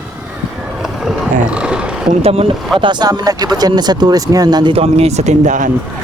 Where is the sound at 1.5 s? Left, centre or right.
Centre.